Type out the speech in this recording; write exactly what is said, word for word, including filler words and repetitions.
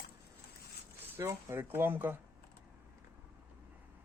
Все, рекламка.